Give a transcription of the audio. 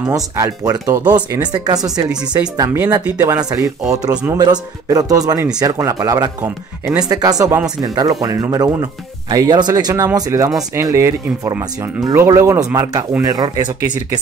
Al puerto 2, en este caso es el 16. También a ti te van a salir otros números, pero todos van a iniciar con la palabra COM. En este caso vamos a intentarlo con el número 1. Ahí ya lo seleccionamos y le damos en leer información. Luego, luego nos marca un error, eso quiere decir que